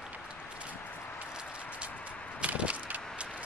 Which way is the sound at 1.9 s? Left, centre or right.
Left.